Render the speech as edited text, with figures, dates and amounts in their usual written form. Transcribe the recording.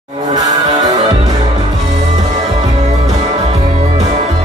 (no speech)